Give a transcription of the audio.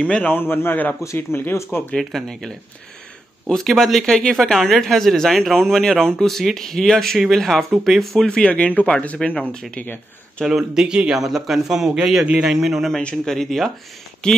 में राउंड 1 में अगर आपको सीट मिल गई उसको अपग्रेड करने के लिए। उसके बाद लिखा है कि if a candidate has resigned round 1 या round 2 seat, he या she will have to pay full fee again to participate in round 3। ठीक है, चलो देखिए क्या मतलब कंफर्म हो गया, ये अगली लाइन में इन्होंने मेंशन कर ही दिया कि।